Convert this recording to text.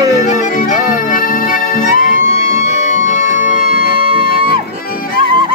Olvidado.